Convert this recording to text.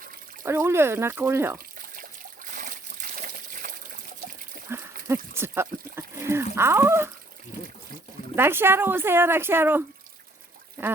빨리 올려요. 낚아 올려. 참. 아우. 낚시하러 오세요. 낚시하러.